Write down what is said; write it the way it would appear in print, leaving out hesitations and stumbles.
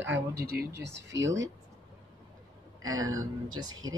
I want to do, just feel it and just hit.